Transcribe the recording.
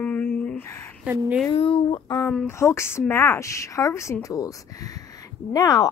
The new Hulk Smash harvesting tools. Now,